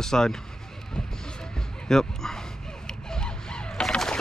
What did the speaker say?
Side. Yep.